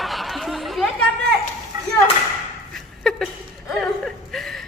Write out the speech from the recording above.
ช่วยจับด้วยเยอะ